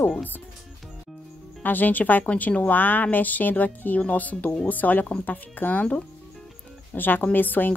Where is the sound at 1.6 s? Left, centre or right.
Left.